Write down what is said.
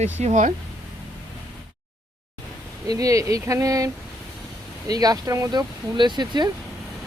বেশি হয়। এই যে এইখানে এই গাছটার মধ্যেও ফুল এসেছে।